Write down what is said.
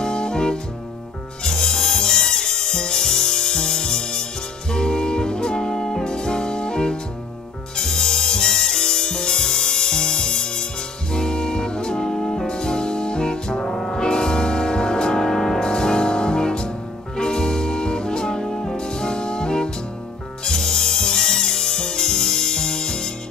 (no speech)